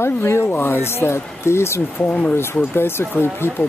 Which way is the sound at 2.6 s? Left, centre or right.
Left.